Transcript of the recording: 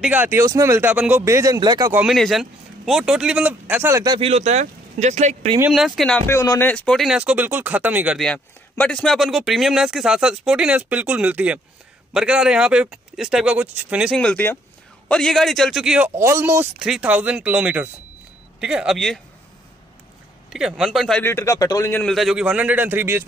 आती है उसमें मिलता है अपन को beige and black का कॉम्बिनेशन। वो टोटली मतलब ऐसा लगता है, फील होता है just like premiumness के नाम पे उन्होंने स्पोर्टीनेस को बिल्कुल ख़त्म ही कर दिया है। बट इसमें अपन को प्रीमियमनेस के साथ साथ स्पोर्टीनेस बिल्कुल मिलती है, बरकरार है। यहाँ पे इस टाइप का कुछ फिनिशिंग मिलती है। और ये गाड़ी चल चुकी है ऑलमोस्ट 3000 किलोमीटर्स, ठीक है। अब ये ठीक है 1.5 लीटर का पेट्रोल इंजन मिलता है जो कि 103 bhp।